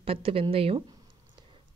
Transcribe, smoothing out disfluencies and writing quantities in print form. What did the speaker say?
10 வெந்தயம்.